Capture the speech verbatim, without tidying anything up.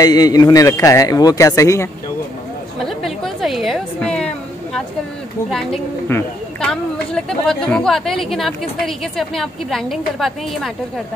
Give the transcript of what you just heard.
इन्होंने रखा है, वो क्या सही है? मतलब बिल्कुल सही है। उसमें आजकल ब्रांडिंग काम मुझे लगता है बहुत लोगों को आता है, लेकिन आप किस तरीके से अपने आप की ब्रांडिंग कर पाते हैं ये मैटर करता है।